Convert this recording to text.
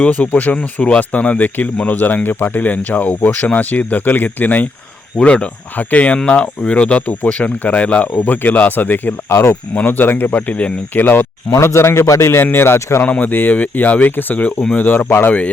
दिवस उपोषण सुरू असताना देखील मनोज जरांगे पाटील यांच्या उपोषणाची दखल घेतली नाही. उलट हाके यांना विरोधात उपोषण करायला उभं केलं असा देखील आरोप मनोज जरांगे पाटील यांनी केला होता. मनोज जरांगे पाटील यांनी राजकारणामध्ये यावे की सगळे उमेदवार पाडावे.